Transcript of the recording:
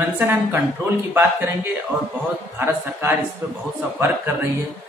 Prevention and control की बात करेंगे और बहुत भारत सरकार इस पर बहुत सा वर्क कर रही है।